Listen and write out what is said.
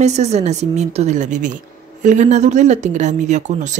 Meses de nacimiento de la bebé, el ganador del Latin Grammy dio a conocer.